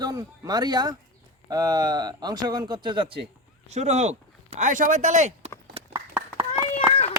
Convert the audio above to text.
মারিয়া অংশগ্রহণ করতে যাচ্ছে। শুরু হোক, আয় সবাই তাহলে।